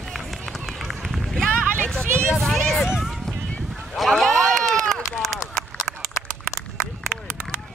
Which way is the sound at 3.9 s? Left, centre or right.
Centre.